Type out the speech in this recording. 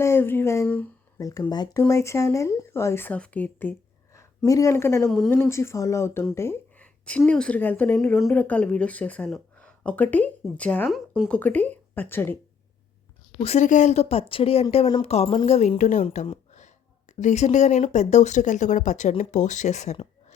Hello everyone, welcome back to my channel Voice of Keerthi. మీరు కనుక నన్ను ముందు నుంచి ఫాలో అవుతుంటే చిన్ని ఉసిరికాయలతో నేను రెండు రకాల వీడియోస్ చేశాను. ఒకటి జామ్, ఇంకొకటి పచ్చడి. ఉసిరికాయలతో పచ్చడి అంటే మనం కామన్గా వింటూనే ఉంటాము. రీసెంట్గా నేను పెద్ద ఉసిరికాయలతో కూడా పచ్చడిని పోస్ట్ చేశాను.